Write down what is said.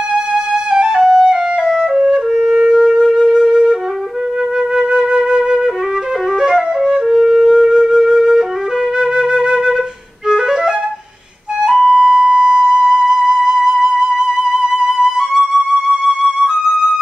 (no speech)